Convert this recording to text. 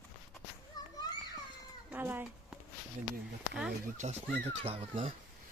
อะไร When you're in the tower, you just near the cloud, ne?